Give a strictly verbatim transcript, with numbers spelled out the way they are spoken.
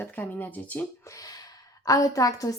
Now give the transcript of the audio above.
Dodatkami na dzieci. Ale tak, to jest.